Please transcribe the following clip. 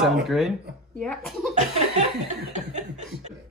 Seventh grade? Yeah.